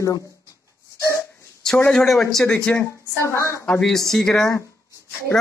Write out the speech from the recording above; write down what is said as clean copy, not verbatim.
छोटे छोटे बच्चे देखिए अभी सीख रहे हैं।